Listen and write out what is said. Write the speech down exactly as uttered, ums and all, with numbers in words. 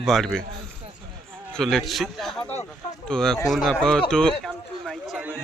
বাড়বে। তো let's see. তো এখন আপাতত।